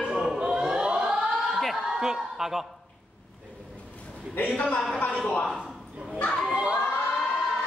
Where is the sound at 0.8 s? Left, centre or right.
Centre.